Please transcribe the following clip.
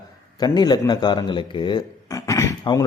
கன்னி லக்னக்காரங்களுக்கு அவங்க.